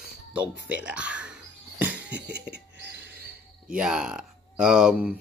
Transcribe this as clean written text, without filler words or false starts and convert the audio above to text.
Dog fella. Yeah.